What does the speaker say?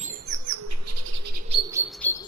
(no speech)